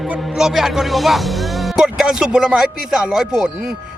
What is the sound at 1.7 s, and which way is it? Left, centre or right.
Speech, centre.